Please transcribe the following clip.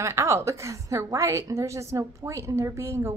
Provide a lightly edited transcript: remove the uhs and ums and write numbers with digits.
out because they're white and there's just no point in there being a